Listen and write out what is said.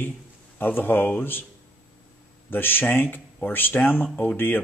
of the hose, the shank or stem OD of